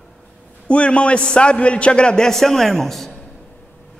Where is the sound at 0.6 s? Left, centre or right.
Left; by 3.0 s centre.